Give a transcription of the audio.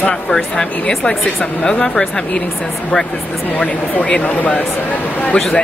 My first time eating. It's like 6 something. That was my first time eating since breakfast this morning before getting on the bus, which was at